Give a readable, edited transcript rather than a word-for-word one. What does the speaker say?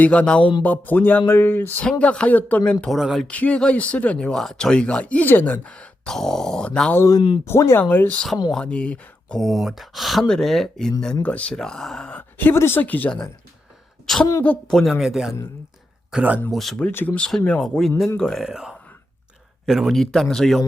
너희가 나온 바 본향을 생각하였다면 돌아갈 기회가 있으려니와 저희가 이제는 더 나은 본향을 사모하니 곧 하늘에 있는 것이라. 히브리서 기자는 천국 본향에 대한 그러한 모습을 지금 설명하고 있는 거예요. 여러분, 이 땅에서